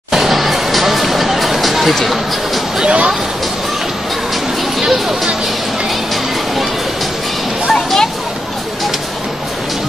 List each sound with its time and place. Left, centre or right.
0.1 s music: centre
2.8 s a sound: right
4.7 s music: centre
7.7 s music: centre